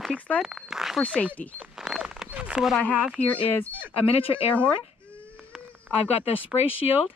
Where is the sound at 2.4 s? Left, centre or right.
Right.